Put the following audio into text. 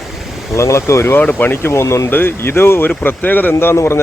വള്ളങ്ങളൊക്കെ ഒരുപാട് പണിക്ക് പോകുന്നുണ്ട്. ഇത് ഒരു പ്രത്യേകത എന്താന്ന് പറഞ്ഞാൽ